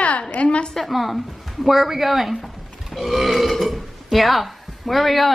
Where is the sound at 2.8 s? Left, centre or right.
Centre.